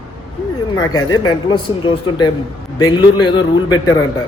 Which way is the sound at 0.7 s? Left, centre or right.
Centre.